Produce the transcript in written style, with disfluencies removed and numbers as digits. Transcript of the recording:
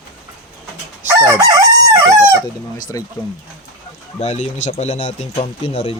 Stud. Ito kapatid ng mga straight comb. Bali yung isa pala nating pumpkin na.